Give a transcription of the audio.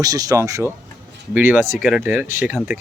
অবশিষ্ট অংশ বিড়ি বা সিগারেটের সেখান থেকে।